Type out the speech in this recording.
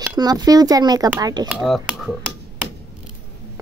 म future makeup artist.